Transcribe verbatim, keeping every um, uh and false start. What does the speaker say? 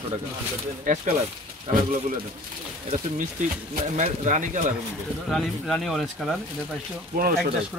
টাকা। Ash colour, কালারগুলো বলে দেন। এটা হচ্ছে মিষ্টি রানী কালারের মধ্যে, রানী রানী অরেঞ্জ কালার। এটা প্রাইসটা পনেরোশো টাকা।